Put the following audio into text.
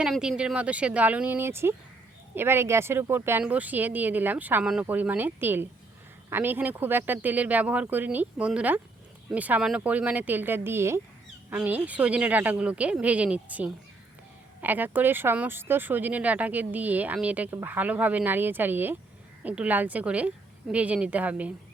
আমি তিনটের মতো সেদ্ধ আলু নিয়ে নিয়েছি। এবারে গ্যাসের উপর প্যান বসিয়ে দিয়ে দিলাম সামান্য পরিমাণে তেল। আমি এখানে খুব একটা তেলের ব্যবহার করিনি বন্ধুরা, আমি সামান্য পরিমাণে তেলটা দিয়ে আমি সজনে ডাঁটাগুলোকে ভেজে নিচ্ছি। এক এক করে সমস্ত সজনে ডাঁটাকে দিয়ে আমি এটাকে ভালোভাবে নাড়িয়ে চাড়িয়ে একটু লালচে করে ভেজে নিতে হবে।